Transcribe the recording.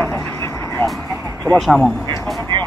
Coba sambung.